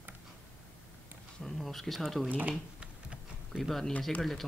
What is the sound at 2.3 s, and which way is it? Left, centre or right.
Speech, right.